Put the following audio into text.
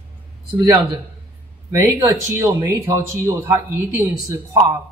是不是这样子？每一个肌肉，每一条肌肉，它一定是跨。